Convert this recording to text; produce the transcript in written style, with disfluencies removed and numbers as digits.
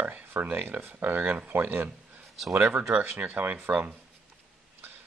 For negative, are going to point in. So whatever direction you're coming from,